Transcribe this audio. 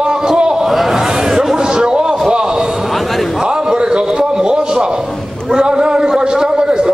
Wako nekuti Jehovha haamborega kupa mhosva uyo anaani kwachitamba nezita.